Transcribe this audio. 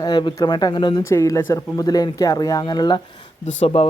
വിക്രമേട്ടൻ അങ്ങനെയൊന്നും ചെയ്യില്ല, ചെറുപ്പം മുതലേ എനിക്കറിയാം അങ്ങനെയുള്ള ദുസ്വഭാവം.